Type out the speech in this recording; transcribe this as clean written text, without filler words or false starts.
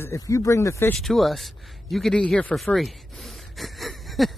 If you bring the fish to us, you could eat here for free.